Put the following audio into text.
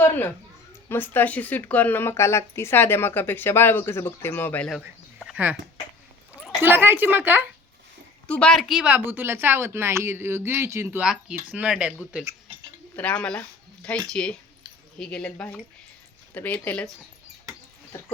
Corn मस्त अशी sweet corn मका लागती साध्या मकापेक्षा. बाळ बघ कसं बघते मोबाईल. हा, तुला खायची मका? तू बारकी बाबू, तुला चावत नाही, गिळचीन तू आखीच नरड्यात गुतल. तर आम्हाला खायची आहे. ही गेल्यात बाहेर, तर येतेलच. तर.